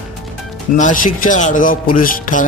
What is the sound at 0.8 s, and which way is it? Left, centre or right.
Speech, left.